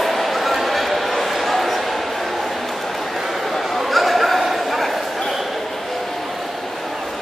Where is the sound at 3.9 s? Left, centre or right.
Centre.